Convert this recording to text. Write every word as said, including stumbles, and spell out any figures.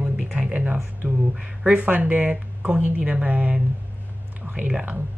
Would be kind enough to refund it. Kung hindi naman, okay lang.